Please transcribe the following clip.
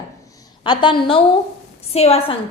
आता 9 सेवा सांगते.